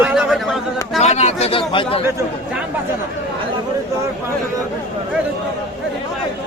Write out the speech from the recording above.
না, না, ভাই।